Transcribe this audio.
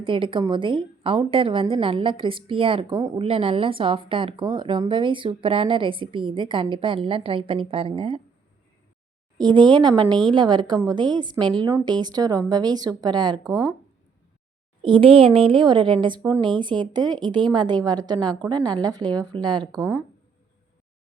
எடுக்கும் போதே அவுட்டர் வந்து நல்லா கிறிஸ்பியாக இருக்கும், உள்ளே நல்லா சாஃப்டாக இருக்கும். ரொம்பவே சூப்பரான ரெசிபி இது. கண்டிப்பாக எல்லாம் ட்ரை பண்ணி பாருங்கள். இதையே நம்ம நெய்யில் வறுக்கும் போதே ஸ்மெல்லும் டேஸ்ட்டும் ரொம்பவே சூப்பராக இருக்கும். இதே எண்ணெயிலே ஒரு 2 ஸ்பூன் நெய் சேர்த்து இதே மாதிரி வறுத்தோன்னா கூட நல்லா ஃப்ளேவர்ஃபுல்லாக இருக்கும்.